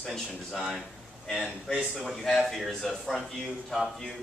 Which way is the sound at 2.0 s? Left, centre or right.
Centre.